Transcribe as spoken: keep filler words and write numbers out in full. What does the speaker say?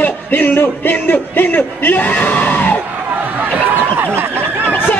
Hindu, Hindu, Hindu. Yeah!